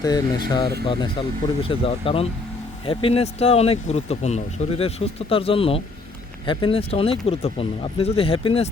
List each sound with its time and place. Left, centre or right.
0.0 s speech: centre